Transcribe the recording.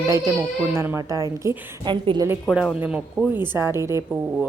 అయితే మొక్కు ఉందనమాట ఆయనకి. అండ్ పిల్లలకి కూడా ఉంది మొక్కు. ఈసారి రేపు.